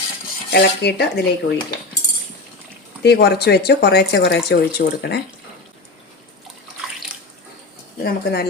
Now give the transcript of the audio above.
ഇളക്കിയിട്ട് ഇതിലേക്ക് ഒഴിക്കാം. തീ കുറച്ച് വെച്ച് കുറേശ്ശെ കുറേശ്ശെ ഒഴിച്ചു കൊടുക്കണേ. ഇത് നമുക്ക് നല്ല